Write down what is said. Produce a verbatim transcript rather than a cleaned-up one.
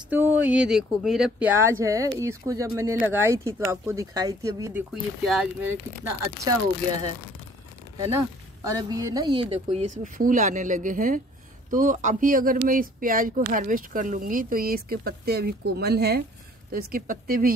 तो ये देखो मेरा प्याज है, इसको जब मैंने लगाई थी तो आपको दिखाई थी। अभी देखो ये प्याज मेरा कितना अच्छा हो गया है, है ना। और अभी ये ना ये देखो ये इसमें फूल आने लगे हैं। तो अभी अगर मैं इस प्याज को हार्वेस्ट कर लूँगी तो ये इसके पत्ते अभी कोमल हैं, तो इसके पत्ते भी।